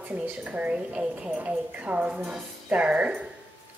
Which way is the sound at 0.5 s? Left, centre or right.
Right.